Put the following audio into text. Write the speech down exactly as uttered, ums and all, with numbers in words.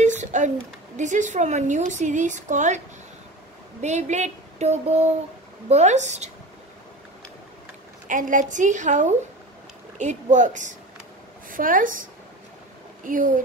Is a, this is from a new series called Beyblade Turbo Burst, and let's see how it works. First, you